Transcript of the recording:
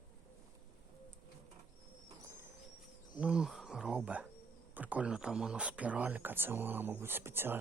Ну, робе. Прикольно, там воно спіралька, це вона, мабуть, спеціально.